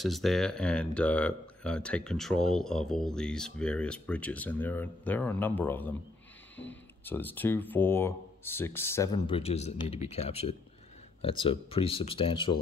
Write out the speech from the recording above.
Is there and take control of all these various bridges, and there are a number of them. So there's 2, 4, 6, 7 bridges that need to be captured. That's a pretty substantial